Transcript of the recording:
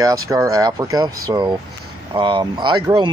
Madagascar, Africa. So I grow